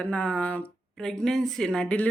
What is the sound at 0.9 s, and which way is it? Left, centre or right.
Speech, centre.